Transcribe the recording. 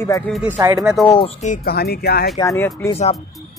बैठी हुई थी साइड में, तो उसकी कहानी क्या है क्या नहीं है, प्लीज़ आप।